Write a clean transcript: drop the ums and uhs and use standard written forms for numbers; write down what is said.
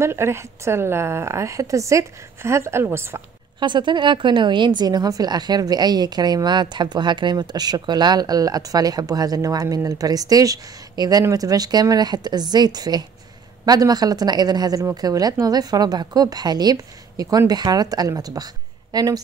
ريحه الزيت في هذه الوصفة، خاصة إذا كنا ناويين تزينوهم في الأخير بأي كريمة تحبوها، كريمة الشوكولا، الأطفال يحبوا هذا النوع من البريستيج، إذا ما تبانش كامل ريحة الزيت فيه. بعد ما خلطنا إذا هذه المكونات نضيف ربع كوب حليب يكون بحرارة المطبخ، لأنه.